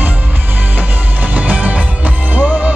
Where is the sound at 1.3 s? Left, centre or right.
Right.